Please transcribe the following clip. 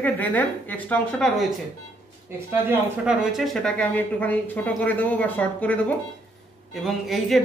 ড্রেনের এক্সট্রা অংশটা রয়েছে, এক্সট্রা যে অংশটা রয়েছে সেটাকে আমি একটুখানি ছোট করে দেবো বা শর্ট করে দেবো। এবং এই যে